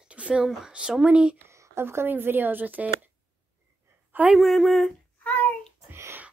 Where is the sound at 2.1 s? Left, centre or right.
Right.